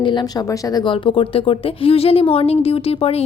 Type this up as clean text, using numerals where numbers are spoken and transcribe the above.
নিলাম সবার সাথে গল্প করতে করতে। ইউজুয়ালি মর্নিং ডিউটির পরে।